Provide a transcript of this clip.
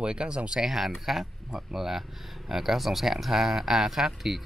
Với các dòng xe Hàn khác hoặc là các dòng xe hạng A khác thì.